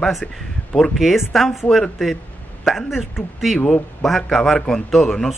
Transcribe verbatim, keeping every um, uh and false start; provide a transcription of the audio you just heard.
Base, porque es tan fuerte, tan destructivo, va a acabar con todo, no.